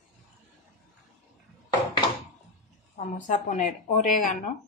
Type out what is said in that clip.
Vamos a poner orégano.